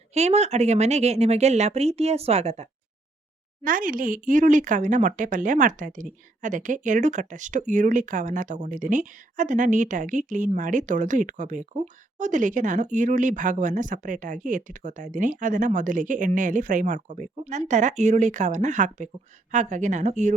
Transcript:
ಹೇಮಾ ಅಡುಗೆ ಮನೆಗೆ ನಿಮಗೆಲ್ಲ ಪ್ರೀತಿಯ ಸ್ವಾಗತ. ನಾನಿಲ್ಲಿ ಈರುಳ್ಳಿ ಕಾವಿನ ಮೊಟ್ಟೆ ಪಲ್ಯ ಮಾಡ್ತಾಯಿದ್ದೀನಿ. ಅದಕ್ಕೆ 2 ಕಟ್ಟಷ್ಟು ಈರುಳ್ಳಿ ಕಾವನ್ನು ತಗೊಂಡಿದ್ದೀನಿ. ಅದನ್ನು ನೀಟಾಗಿ ಕ್ಲೀನ್ ಮಾಡಿ ತೊಳೆದು ಇಟ್ಕೋಬೇಕು. ಮೊದಲಿಗೆ ನಾನು ಈರುಳ್ಳಿ ಭಾಗವನ್ನು ಸಪ್ರೇಟಾಗಿ ಎತ್ತಿಟ್ಕೋತಾ ಇದ್ದೀನಿ. ಅದನ್ನು ಮೊದಲಿಗೆ ಎಣ್ಣೆಯಲ್ಲಿ ಫ್ರೈ ಮಾಡ್ಕೋಬೇಕು. ನಂತರ ಈರುಳ್ಳಿ ಕಾವನ್ನು ಹಾಕಬೇಕು. ಹಾಗಾಗಿ ನಾನು ಈರುಳ್ಳಿ